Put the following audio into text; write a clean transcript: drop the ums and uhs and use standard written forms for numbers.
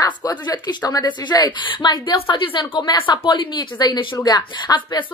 As coisas do jeito que estão, não é desse jeito? Mas Deus está dizendo, começa a pôr limites aí neste lugar. As pessoas